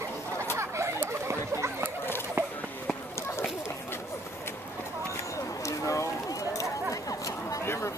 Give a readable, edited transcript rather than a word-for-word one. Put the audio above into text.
You know, you ever